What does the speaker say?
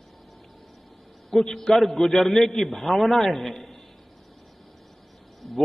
कुछ कर गुजरने की भावनाएं हैं। वो।